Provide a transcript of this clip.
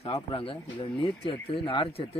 சாப்பிட்றாங்க. இதில் நீர்ச்சத்து, நார்ச்சத்து.